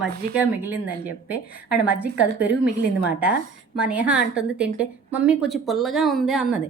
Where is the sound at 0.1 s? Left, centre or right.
Right.